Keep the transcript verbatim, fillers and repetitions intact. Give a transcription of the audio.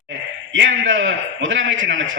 ஏன் அந்த முதலமைச்சர் நினைச்சா?